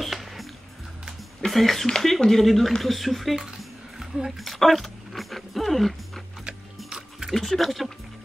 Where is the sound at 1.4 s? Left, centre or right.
Centre.